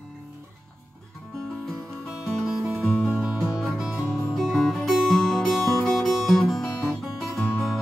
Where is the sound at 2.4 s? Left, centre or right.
Centre.